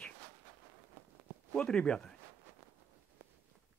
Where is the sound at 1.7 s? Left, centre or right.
Centre.